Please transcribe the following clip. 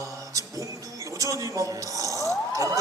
지금 몸도 여전히 막.